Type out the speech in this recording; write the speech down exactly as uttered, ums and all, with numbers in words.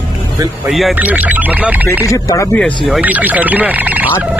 भैया इतनी मतलब पेटी की तड़प भी ऐसी है भाई कि इतनी सर्दी में हाथ।